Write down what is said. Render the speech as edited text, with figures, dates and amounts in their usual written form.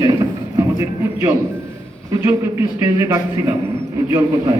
আমাদের উজ্জ্বলকে একটু স্টেজে ডাকছিলাম, উজ্জ্বল কোথায়?